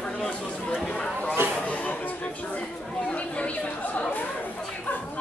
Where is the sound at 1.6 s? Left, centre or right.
Left.